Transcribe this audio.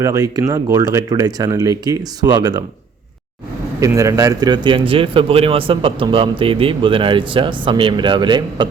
അറിയിക്കുന്ന gold rate today ചാനലിലേക്ക് സ്വാഗതം. ഇന്ന് 2025 ഫെബ്രുവരി മാസം 19-ാം തീയതി ബുധനാഴ്ച, സമയം രാവിലെ.